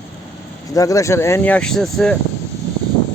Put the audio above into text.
Şimdi arkadaşlar en yaşlısı.